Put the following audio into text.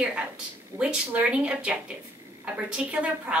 Out which learning objective a particular problem.